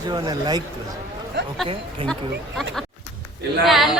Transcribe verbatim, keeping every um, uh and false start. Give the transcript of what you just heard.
અને લાઈક કરજો. Okay, thank you.